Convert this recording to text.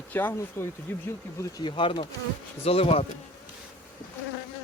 Підтягнутою, і тоді бджілки будуть її гарно заливати.